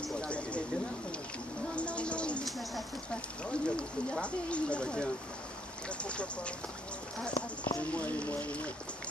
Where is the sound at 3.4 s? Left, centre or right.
Centre.